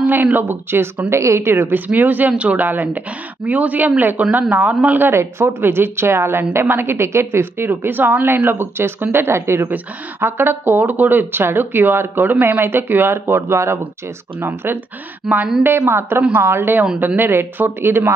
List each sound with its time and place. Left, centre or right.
0.0 s speech: right
1.1 s speech: right
2.0 s a man's voice: right
5.0 s speech: right
9.3 s speech: right
10.2 s speech: right
13.1 s speech: right
14.4 s speech: right
15.3 s a woman's voice: centre
15.9 s speech: right